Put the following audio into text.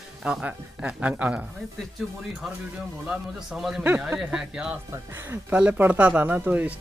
नहीं, तिच्चू पूरी हर वीडियो में बोला, मुझे समझ में नहीं आया ये है क्या आज तक। पहले पढ़ता था ना तो।